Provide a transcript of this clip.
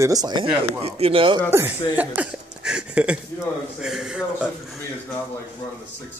It's like, hey, Yeah, well, you know? It's not the same as, you know what I'm saying? The paddle shifter to me is not like running a 6.